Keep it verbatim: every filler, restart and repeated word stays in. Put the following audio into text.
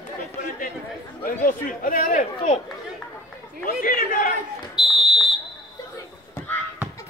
Allez, on suit. Allez, allez, au fond.